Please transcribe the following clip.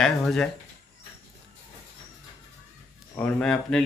हो जाए। और मैं अपने।